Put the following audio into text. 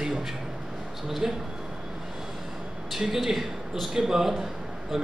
सही ऑप्शन है, समझ गए? ठीक है जी। उसके बाद।